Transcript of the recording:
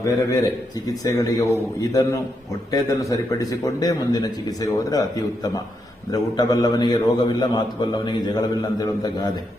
ಬೇರೆ ಬೇರೆ ಚಿಕಿತ್ಸೆಗಳಿಗೆ ಹೋಗು, ಇದನ್ನು ಹೊಟ್ಟೆದನ್ನು ಸರಿಪಡಿಸಿಕೊಂಡೇ ಮುಂದಿನ ಚಿಕಿತ್ಸೆಗೆ ಹೋದರೆ ಅತಿ ಉತ್ತಮ. ಅಂದರೆ ಊಟ ಬಲ್ಲವನಿಗೆ ರೋಗವಿಲ್ಲ, ಮಾತು ಬಲ್ಲವನಿಗೆ ಜಗಳವಿಲ್ಲ ಅಂತ ಹೇಳುವಂಥ ಗಾದೆ.